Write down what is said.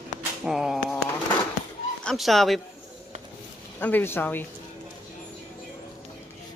Aww. I'm sorry. I'm very sorry.